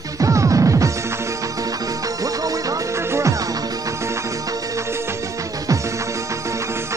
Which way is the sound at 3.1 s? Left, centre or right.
Right.